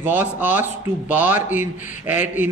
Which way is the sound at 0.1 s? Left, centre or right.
Centre.